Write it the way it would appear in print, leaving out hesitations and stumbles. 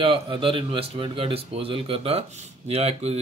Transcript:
या other investment का disposal करना या।